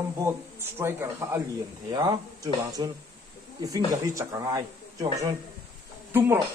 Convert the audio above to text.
Board striker kha a lian thei a, chuvang chuan i finger hi chak a ngai, chuvang chuan tum rawh.